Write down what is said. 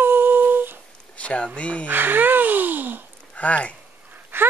Charlene. Hi. Hi.